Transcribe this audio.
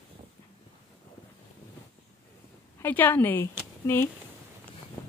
ហើយចុះនេះនេះ។